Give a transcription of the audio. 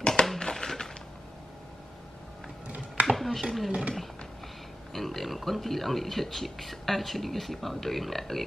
Hindi ko na siya nilalagay. And then, konti lang din sa cheeks. Actually, kasi powder yung lalagay.